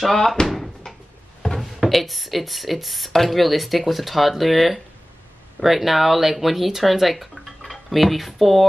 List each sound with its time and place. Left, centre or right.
0.0 s speech: centre
0.8 s cupboard open or close: left
1.4 s a sound: centre
1.8 s speech: centre